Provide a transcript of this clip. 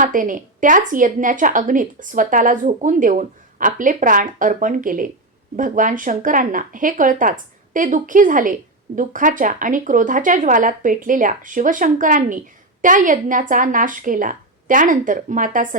मातेने त्याच यज्ञाच्या अग्नीत स्वतःला झोकून देऊन आपले प्राण अर्पण केले. भगवान शंकरांना हे कळताच ते दुःखी झाले. दुःखाच्या आणि क्रोधाच्या ज्वालात पेटलेल्या शिवशंकरांनी त्या यज्ञाचा नाश केला. त्यानंतर माता.